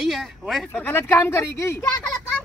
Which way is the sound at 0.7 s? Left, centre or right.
Left.